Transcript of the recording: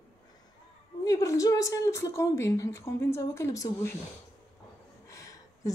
ملي برد الجو عاوتاني نلبس ال combine، حيت ال combine تا هو كنلبسو بوحدو.